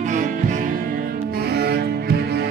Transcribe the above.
(no speech)